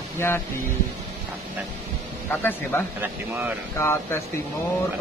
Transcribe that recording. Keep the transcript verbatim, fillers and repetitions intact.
Di Kates. Kates ya, Mbah? Kates Timur. Kates Timur.